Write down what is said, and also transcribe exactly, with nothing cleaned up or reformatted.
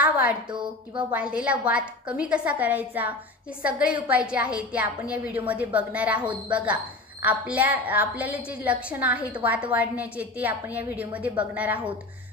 वाढतो किंवा वाढलेला वात कमी कसा करायचा, हे सगळे उपाय जे आहेत ते आपण या व्हिडिओमध्ये बघणार आहोत. बघा, आपल्या आपल्याला जे लक्षणं आहेत वात वाढण्याचे ते आपण या व्हिडिओमध्ये बघणार आहोत.